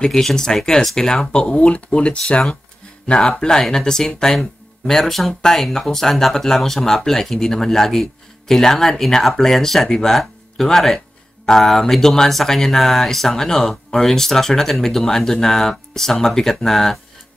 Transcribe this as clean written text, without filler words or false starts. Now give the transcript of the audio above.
Application cycles. Kailangan paulit-ulit siyang na-apply. And at the same time, meron siyang time na kung saan dapat lamang siya ma-apply. Hindi naman lagi kailangan ina-applyan siya, di ba? Kunwari, may dumaan sa kanya na isang ano, or yung structure natin, may dumaan doon na isang mabigat na